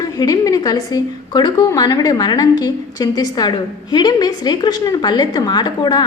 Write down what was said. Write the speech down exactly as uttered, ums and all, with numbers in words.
హిడింబిని కలిసి కొడుకు మనవడి మరణంకి చింతిస్తాడు. హిడింబి శ్రీకృష్ణుని పల్లెత్తు మాట కూడా.